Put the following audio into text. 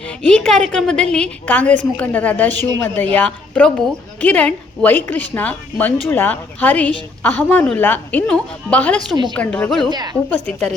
ಈ ಕಾರ್ಯಕ್ರಮದಲ್ಲಿ ಕಾಂಗ್ರೆಸ್ ಮುಖಂಡರಾದ ಶಿವಮದ್ದಯ್ಯ, ಪ್ರಭು, ಕಿರಣ್, ವೈಕೃಷ್ಣ, ಮಂಜುಳಾ, ಹರೀಶ್, ಅಹಮಾನುಲ್ಲಾ ಇನ್ನೂ ಬಹಳಷ್ಟು ಮುಖಂಡರುಗಳು ಉಪಸ್ಥಿತರಿದ್ದರು.